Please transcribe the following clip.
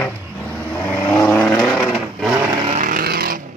(no speech)